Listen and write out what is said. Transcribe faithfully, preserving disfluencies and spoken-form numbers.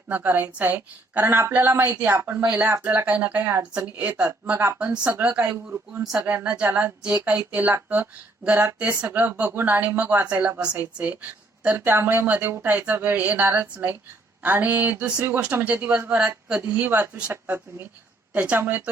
करायचा आहे. कारण आपल्याला माहिती आहे, आपण महिला, आपल्याला काही ना काही अडचणी येतात. मग आपण सगळं काही उरकून सगळ्यांना ज्याला जे काही ते लागतं घरात ते सगळं बघून आणि मग वाचायला बसायचंय. तर त्यामुळे मध्ये उठायचा वेळ येणारच नाही. आणि दुसरी गोष्ट म्हणजे दिवसभरात कधीही वाचू शकता तुम्ही, त्याच्यामुळे तो.